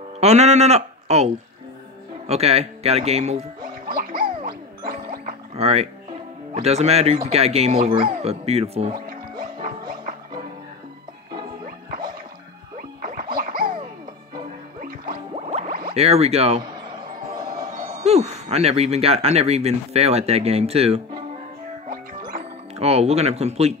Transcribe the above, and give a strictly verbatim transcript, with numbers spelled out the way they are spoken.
Oh, no, no, no, no. Oh. Okay, got a game over. Alright. It doesn't matter if you got game over, but beautiful. There we go. Whew. I never even got, I never even failed at that game, too. Oh, we're gonna complete